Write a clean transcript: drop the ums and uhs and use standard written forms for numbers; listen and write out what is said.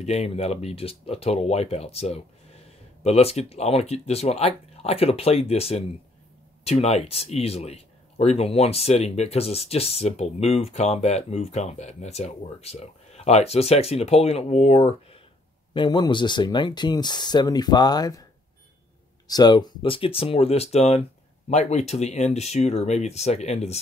The game, and that'll be just a total wipeout. So, but let's get, I want to get this one. I could have played this in 2 nights easily, or even one sitting, because it's just simple move, combat, move, combat, and that's how it works. So, all right, so it's Hexi, Napoleon at War. Man, when was this thing? 1975? So let's get some more of this done. Might wait till the end to shoot, or maybe at the second end of the